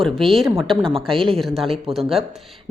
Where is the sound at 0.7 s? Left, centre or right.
Centre.